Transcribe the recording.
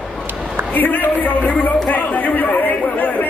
Here we go, here we go, here we go.